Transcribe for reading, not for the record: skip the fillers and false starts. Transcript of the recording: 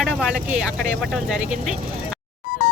వాళ్ళకి అక్కడ ఇవ్వటం జరిగింది.